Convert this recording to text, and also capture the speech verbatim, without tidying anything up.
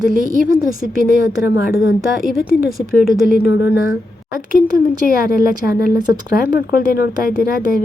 ಈ ಒಂದು ರೆಸಿಪಿನ ಯಾವ ಥರ ಮಾಡೋದು ಅಂತ ಇವತ್ತಿನ ರೆಸಿಪಿ ವಿಡಿಯೋದಲ್ಲಿ ನೋಡೋಣ. ಅದಕ್ಕಿಂತ ಮುಂಚೆ ಯಾರೆಲ್ಲ ಚಾನಲ್ನ ಸಬ್ಸ್ಕ್ರೈಬ್ ಮಾಡ್ಕೊಳ್ದೆ ನೋಡ್ತಾ ಇದ್ದೀರಾ, ದಯವಿಟ್ಟು.